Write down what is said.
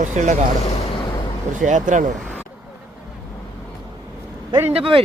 ഉള്ള കാട് ഒരു ക്ഷേത്രമാണ് ഇവിടെ. വരി, എന്റെ വരി.